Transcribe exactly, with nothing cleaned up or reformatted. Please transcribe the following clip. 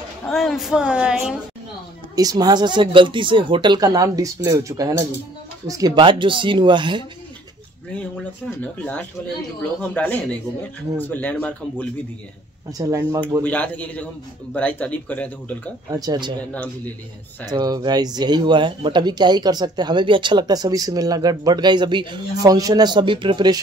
I am fine. इस महाशय से गलती से होटल का नाम डिस्प्ले हो चुका है ना जी, उसके बाद जो सीन हुआ है। नहीं, हमको लगता है ना कि लास्ट वाले जो ब्लॉग हम डाले हैं ना एगो में, उसमें लैंडमार्क हम बोल भी दिए हैं। अच्छा, लैंडमार्क बोल। मुझे याद है कि एक जगह हम बड़ाई तारीफ कर रहे थे होटल का। अच्छा अच्छा। हमने नाम भी ले लिए हैं शायद। तो गाइज यही हुआ है, बट अभी क्या ही कर सकते हैं, हमें भी अच्छा लगता है सभी से मिलना, बट गाइज अभी फंक्शन है, सभी प्रिपरेशन।